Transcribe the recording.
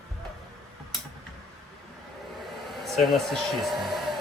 Це в нас із числа.